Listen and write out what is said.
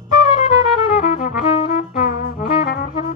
(no speech)